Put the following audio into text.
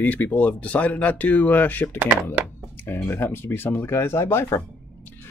These people have decided not to ship to Canada, and it happens to be some of the guys I buy from.